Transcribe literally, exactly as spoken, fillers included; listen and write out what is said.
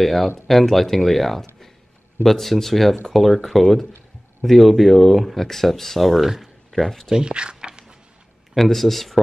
Layout and lighting layout. But since we have color code, the O B O accepts our drafting. And this is from